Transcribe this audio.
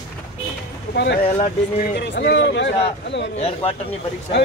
એલઆરડીની હેડક્વાર્ટરની પરીક્ષા.